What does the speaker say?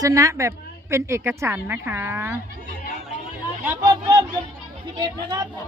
ชนะแบบเป็นเอกฉันท์นะคะ อย่าเพิ่มจน11นะครับ